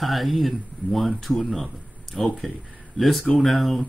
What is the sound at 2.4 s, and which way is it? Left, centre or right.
Speech, centre.